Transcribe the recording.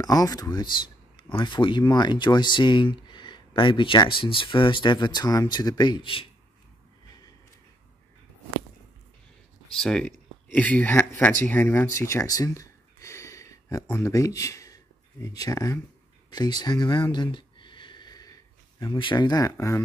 Afterwards, I thought you might enjoy seeing baby Jaxon's first ever time to the beach. So if you fancy hanging around to see Jaxon on the beach in Chatham, please hang around and we'll show you that.